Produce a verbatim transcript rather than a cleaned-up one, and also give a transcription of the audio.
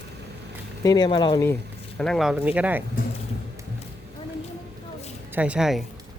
นี่เนี่ยมารอนี่ มานั่งรอตรงนี้ก็ได้ ใช่ใช่